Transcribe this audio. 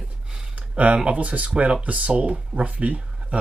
I've also squared up the sole roughly.